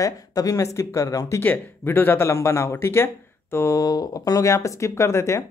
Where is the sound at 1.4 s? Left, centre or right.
Left.